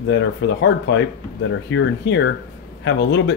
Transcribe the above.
that are for the hard pipe that are here and here have a little bit